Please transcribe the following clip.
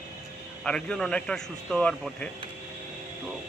আরেকজন অনেকটা সুস্থ হওয়ার পথে। তো।